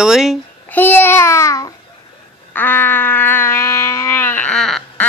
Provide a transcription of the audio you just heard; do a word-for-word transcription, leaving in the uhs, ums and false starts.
Really? Yeah. Ah.